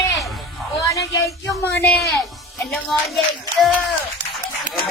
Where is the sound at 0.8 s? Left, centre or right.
Left.